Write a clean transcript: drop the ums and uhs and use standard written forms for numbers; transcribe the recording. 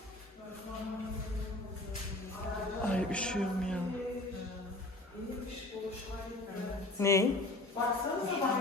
Ay, üşüyorum ya. Ne? Baksanıza.